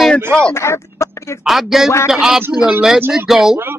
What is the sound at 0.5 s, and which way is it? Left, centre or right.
Speech, left.